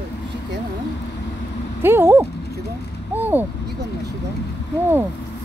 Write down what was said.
씨 되나? 돼요. 지금? 어. 이건 뭐 씨가? 어.